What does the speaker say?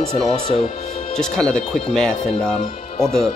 And also just kind of the quick math and all the